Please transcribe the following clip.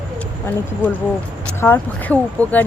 মানে কি বলবো, খাওয়ার পক্ষে উপকারী।